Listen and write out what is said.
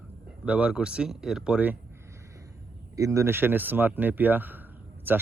ব্যবহার করছি। এরপরে ইন্দোনেশিয়ান স্মার্ট নেপিয়ার।